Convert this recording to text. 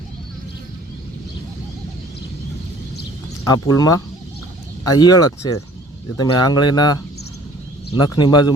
આ ફૂલમાં આ ઈયળ જ છે, જે તમે આંગળીના નખની બાજુ.